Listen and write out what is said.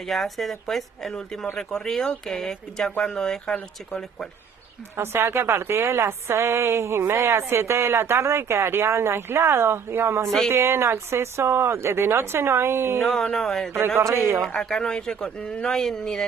Ya hace después el último recorrido, que es ya cuando deja a los chicos la escuela. O sea que a partir de las 6:30, 7 de la tarde quedarían aislados, digamos, no tienen acceso, de noche no hay No, de recorrido. Noche acá no hay ni de